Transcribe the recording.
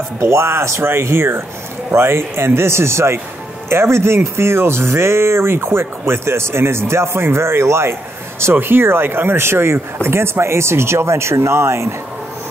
Blast right here, right? And this is like, everything feels very quick with this, and it's definitely very light. So here, like, I'm gonna show you against my ASICS Gel Venture 9.